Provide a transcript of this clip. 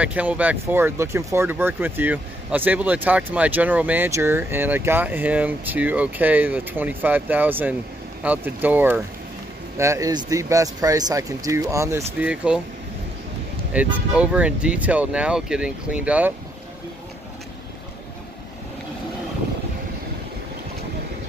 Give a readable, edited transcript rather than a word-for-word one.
At Camelback Ford, looking forward to working with you. I was able to talk to my general manager and I got him to okay the 25,000 out the door. That is the best price I can do on this vehicle. It's over in detail now, getting cleaned up.